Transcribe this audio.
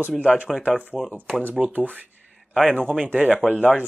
Possibilidade de conectar fones Bluetooth. Ah, eu não comentei, a qualidade.